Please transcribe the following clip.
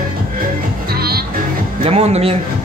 De mondom, ilyen.